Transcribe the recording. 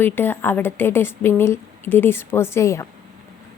പോയിട്ട് അവിടുത്തെ ഡസ്റ്റ്ബിന്നിൽ ഇത് ഡിസ്പോസ് ചെയ്യാം.